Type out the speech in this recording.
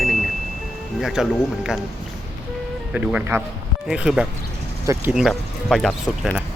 หนึ่งเนี่ย ผมอยากจะรู้เหมือนกัน ไปดูกันครับ นี่คือแบบจะกินแบบประหยัดสุดเลยนะ